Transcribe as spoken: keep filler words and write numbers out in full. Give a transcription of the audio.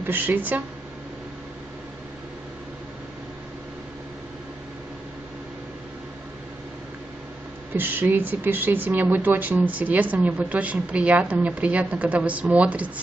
Пишите. Пишите, пишите. Мне будет очень интересно, мне будет очень приятно. Мне приятно, когда вы смотрите.